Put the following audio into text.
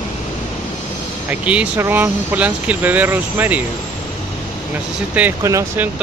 Aquí hizo Roman Polanski el bebé Rosemary. No sé si ustedes conocen.